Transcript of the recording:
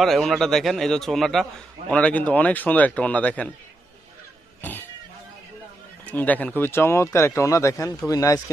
ওনাটা দেখেন, এই যে হচ্ছে ওনাটা, ওনাটা কিন্তু অনেক সুন্দর একটা ওনা দেখেন, দেখেন খুবই চমৎকার একটা ওনা দেখেন, খুবই নাইস।